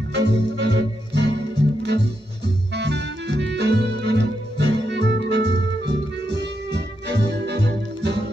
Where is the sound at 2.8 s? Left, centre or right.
Right.